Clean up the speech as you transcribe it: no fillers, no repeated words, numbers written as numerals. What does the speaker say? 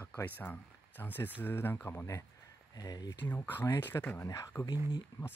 八海山、残雪なんかもね、雪の輝き方がね、白銀にまさ